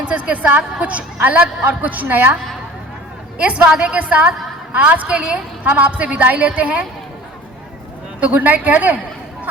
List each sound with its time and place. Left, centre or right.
0.0 s a woman's voice: right
3.3 s a woman's voice: right
8.2 s a woman's voice: right